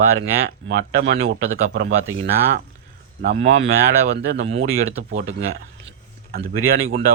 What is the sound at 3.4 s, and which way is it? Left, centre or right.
Speech, right.